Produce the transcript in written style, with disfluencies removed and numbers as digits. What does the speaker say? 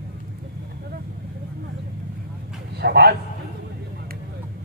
शाबास.